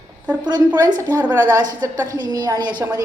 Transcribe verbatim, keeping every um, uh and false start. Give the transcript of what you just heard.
तर पुरणपोळ्यांसाठी हरभरा डाळ शिजत टाकली मी आणि याच्यामध्ये.